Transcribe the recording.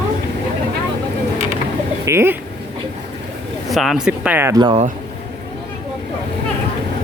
เอ๊ะ38เหรอ?